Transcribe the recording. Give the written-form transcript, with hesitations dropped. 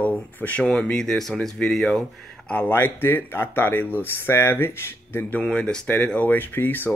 For showing me this on this video. I liked it. I thought it looked savage than doing the standard OHP. So